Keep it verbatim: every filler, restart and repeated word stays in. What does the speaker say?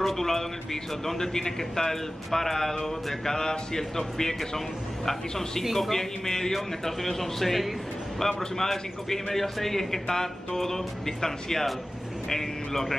Rotulado en el piso, donde tienes que estar parado de cada ciertos pies, que son, aquí son cinco Cinco. Pies y medio, en Estados Unidos son seis. Seis. Bueno, aproximadamente cinco pies y medio a seis es que está todo distanciado en los.